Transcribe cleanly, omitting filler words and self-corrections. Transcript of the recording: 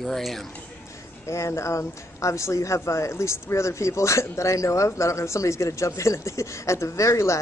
Here I am. And obviously you have at least three other people that I know of. I don't know if somebody's going to jump in at the very last.